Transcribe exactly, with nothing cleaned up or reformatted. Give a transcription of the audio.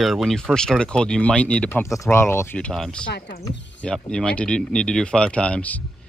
When you first start it cold, you might need to pump the throttle a few times. Five times. Yep, you might need to do five times.